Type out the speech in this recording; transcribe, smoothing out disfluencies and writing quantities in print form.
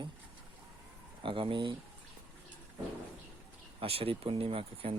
আগামী আষাঢ়ী পূর্ণিমাকে কেন্দ্র।